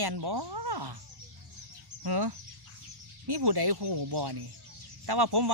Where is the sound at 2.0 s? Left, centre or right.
Right.